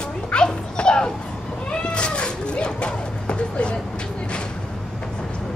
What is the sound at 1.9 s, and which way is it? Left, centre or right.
Cat, left.